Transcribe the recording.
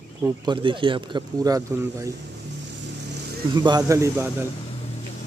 ऊपर देखिए आपका पूरा धुंध भाई, बादल ही बादल।